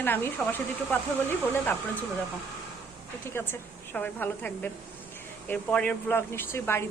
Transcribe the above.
আমি সবার সাথে একটু কথা বলি, বলে তারপরে চলে যাবো। তো ঠিক আছে, সবাই ভালো থাকবেন। এরপরের ব্লগ নিশ্চয়ই বাড়ি।